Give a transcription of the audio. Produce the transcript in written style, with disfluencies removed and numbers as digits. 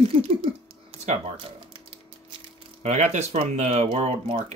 It's got a barcode on it. But I got this from the Worldmark